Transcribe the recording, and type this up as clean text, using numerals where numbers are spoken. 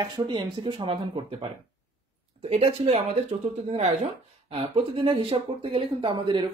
100টি MCQ সমাধান করতে পারেন। তো এটা ছিল আমাদের চতুর্থ দিনের আয়োজন। প্রতিদিনের হিসাব করতে গেলে কিন্তু আমাদের এরকম।